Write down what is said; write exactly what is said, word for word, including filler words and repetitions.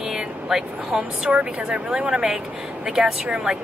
Like home store because I really want to make the guest room like